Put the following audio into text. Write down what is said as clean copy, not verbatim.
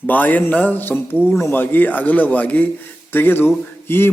ಬಾಯನ್ನು ಸಂಪೂರ್ಣವಾಗಿ ಅಗಲವಾಗಿ ತೆಗೆದು ಈ.